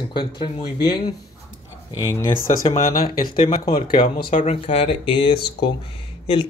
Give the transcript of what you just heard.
Encuentren muy bien. En esta semana el tema con el que vamos a arrancar es con el